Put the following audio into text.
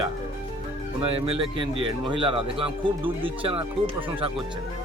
ওনার MLA candidate মহিলারা দেখলাম খুব ডুব দিচ্ছেন আর খুব প্রশংসা করছেন।